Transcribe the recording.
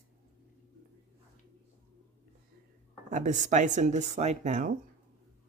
I've been spicing this side now.